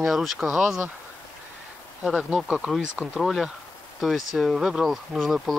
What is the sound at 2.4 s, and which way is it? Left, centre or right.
Speech, centre.